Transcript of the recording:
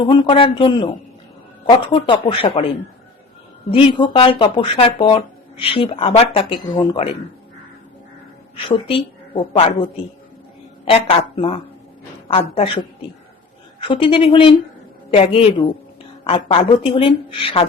গ্রহণ করার জন্য কঠোর তপস্যা করেন। দীর্ঘকাল তপস্যার পর শিব আবার তাকে গ্রহণ করেন। সতী ও পার্বতী এক আত্মা, আদ্যাশক্তি। সতীদেবী হলেন ত্যাগের রূপ আর পার্বতী হলেন।